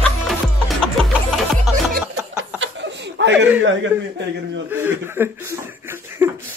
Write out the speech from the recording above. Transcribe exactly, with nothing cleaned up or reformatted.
हाय गर्मी, हाय गर्मी, हाय गर्मी।